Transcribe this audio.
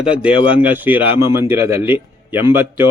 ದೇವಾಂಗ ಶ್ರೀರಾಮ ಮಂದಿರದಲ್ಲಿ 87.